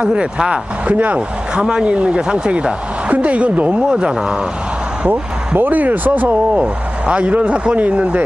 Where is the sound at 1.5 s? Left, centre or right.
Centre.